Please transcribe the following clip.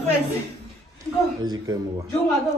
Ejike mo wa.